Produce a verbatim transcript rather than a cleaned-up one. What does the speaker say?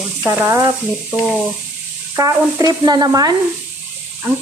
Sarap nito. Kaon trip na naman. Ang